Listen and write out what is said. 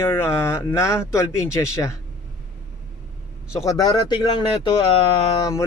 Na 12 inches siya. So kadarating lang na ito.